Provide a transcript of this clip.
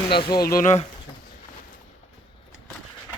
Nasıl olduğunu.